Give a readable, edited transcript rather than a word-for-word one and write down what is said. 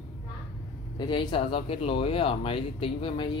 Thế thì anh sợ do kết nối ở máy tính với máy.